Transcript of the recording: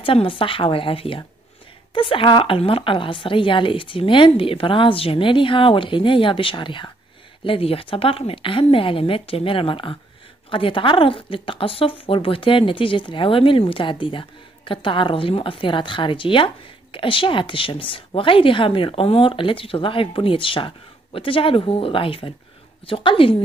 أتم الصحة والعافية. تسعى المرأة العصرية للاهتمام بإبراز جمالها والعناية بشعرها الذي يعتبر من أهم علامات جمال المرأة، فقد يتعرض للتقصف والبهتان نتيجة العوامل المتعددة كالتعرض لمؤثرات خارجية كأشعة الشمس وغيرها من الأمور التي تضعف بنية الشعر وتجعله ضعيفا وتقلل.